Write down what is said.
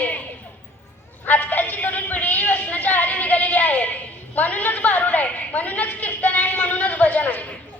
आजकालची तरुण पिढी व्यसनाच्या आहारी निघालेली आहे. म्हणूनच भारूड आहे, म्हणूनच कीर्तन आहे, म्हणूनच भजन आहे.